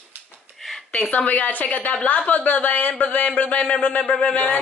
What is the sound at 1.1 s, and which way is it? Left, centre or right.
A woman's voice, left.